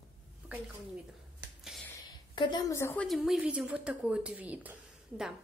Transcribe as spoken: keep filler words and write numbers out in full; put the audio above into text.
Пока никого не видно. Когда мы заходим, мы видим вот такой вот вид. Да.